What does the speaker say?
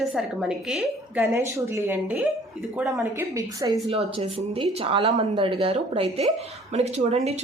వచ్చేసరికి మనకి గణేష్ ఉర్లి అండి. ఇది కూడా మనకి బిగ్ సైజులో వచ్చేసింది. చాలా మంది అడిగారు. ఇప్పుడైతే మనకి చూడండి.